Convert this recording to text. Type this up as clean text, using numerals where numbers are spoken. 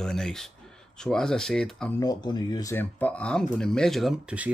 Nice. So as I said, I'm not going to use them, but I'm going to measure them to see